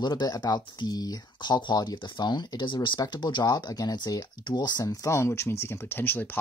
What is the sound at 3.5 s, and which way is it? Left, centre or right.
Speech, left.